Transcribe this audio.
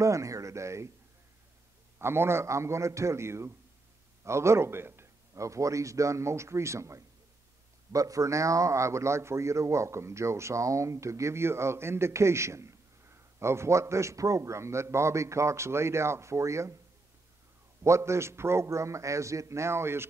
Done here today, I'm gonna tell you a little bit of what he's done most recently. But for now, I would like for you to welcome Joe Saun to give you an indication of what this program that Bobby Cox laid out for you, what this program as it now is.